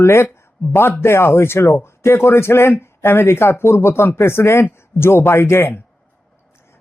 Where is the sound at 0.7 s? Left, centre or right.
Left.